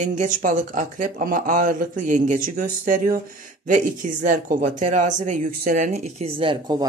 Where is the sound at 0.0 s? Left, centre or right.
Right.